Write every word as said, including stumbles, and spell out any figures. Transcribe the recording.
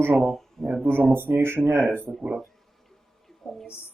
Dużo, nie, dużo mocniejszy nie jest akurat. To jest.